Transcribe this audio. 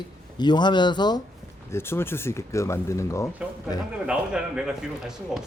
이용하면서 이제 춤을 출 수 있게끔 만드는 거. 그렇죠? 그러니까 네. 상대방이 나오지 않으면 내가 뒤로 갈 수가 없어.